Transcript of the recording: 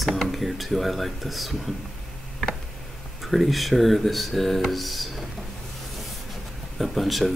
Song here too, I like this one. Pretty sure this is a bunch of